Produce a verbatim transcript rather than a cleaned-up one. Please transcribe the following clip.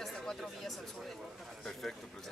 Hasta cuatro villas al sur de Perfecto, presidente.